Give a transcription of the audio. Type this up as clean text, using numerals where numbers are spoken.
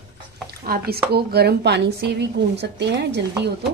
आप इसको गर्म पानी से भी गूंद सकते हैं, जल्दी हो तो।